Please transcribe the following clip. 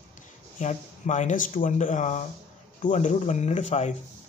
यहाँ minus 2 under root 105।